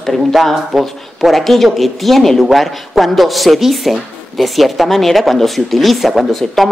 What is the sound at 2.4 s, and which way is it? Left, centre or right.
Speech, centre.